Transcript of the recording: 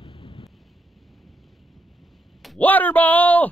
Water ball!